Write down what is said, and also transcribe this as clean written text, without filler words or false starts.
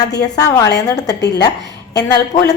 അധികം സവാളയൊന്നും എടുത്തിട്ടില്ല. എന്നാൽ പോലും.